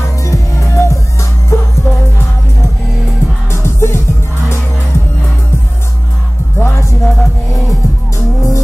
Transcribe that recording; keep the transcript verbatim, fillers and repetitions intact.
Watching over me. What's going on in me? Watching over me. Ooh.